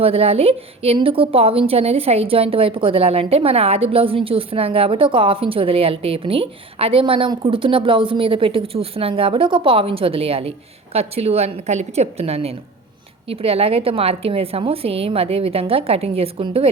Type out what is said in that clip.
వదలాలి. ఎందుకు పావించ్ అనేది సైడ్ జాయింట్ వైపుకి వదలాలంటే మన ఆది బ్లౌజ్ నుంచి చూస్తున్నాం కాబట్టి ఒక హాఫ్ ఇంచ్ వదిలేయాలి టేప్ని. అదే మనం కుడుతున్న బ్లౌజ్ మీద పెట్టుకు చూస్తున్నాం కాబట్టి ఒక పావించ్ వదిలేయాలి. ఖర్చులు అని కలిపి చెప్తున్నాను నేను. ఇప్పుడు ఎలాగైతే మార్కింగ్ వేసామో సేమ్ అదే విధంగా కటింగ్ చేసుకుంటూ.